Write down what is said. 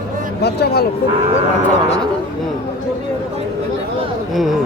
বাচ্চা ভালো খুব। বাচ্চা ভালো না? হুম হুম।